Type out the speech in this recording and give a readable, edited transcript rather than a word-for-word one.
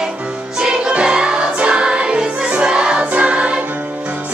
Jingle bell time, it's a swell time.